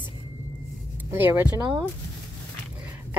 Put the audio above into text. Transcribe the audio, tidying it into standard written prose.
The original.